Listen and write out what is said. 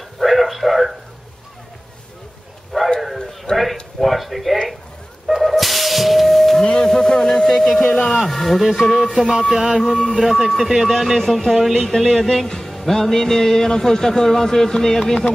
Random start. Riders ready. Watch the gate. Ner för kullen sticker killarna och det ser ut som att det är 163 Dennis som tar en liten ledning. Men in genom första kurvan ser det ut som det är Edvin som